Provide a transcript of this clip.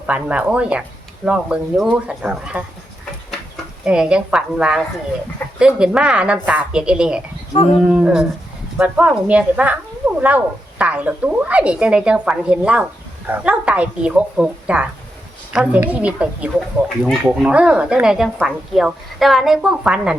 ฝันว่าโอ้ยอยากลองเบิ่งอยู่ซั่นดอก เออยังฝันวางสิตื่นขึ้นมาน้ำตาเปียกเอเล่ อืม เออบัดพ่อของเมียขึ้นมาเอ้าเราตายแล้วตัวนี่จังไดจังฝันเห็นเรา ครับ เราตายปี66จ้ะเราเสียชีวิตไปปี66 ปี66เนาะ เออจังไดจังฝันเกี่ยว แต่ว่าในความฝันนั่น